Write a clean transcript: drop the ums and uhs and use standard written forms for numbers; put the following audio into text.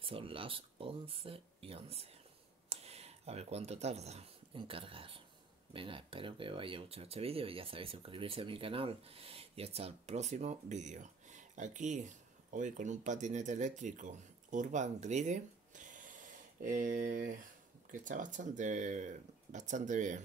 Son las 11:11. A ver cuánto tarda en cargar. Venga, espero que os haya gustado este vídeo. Ya sabéis, suscribirse a mi canal y hasta el próximo vídeo. Aquí, hoy con un patinete eléctrico Urban Glide, que está bastante, bastante bien.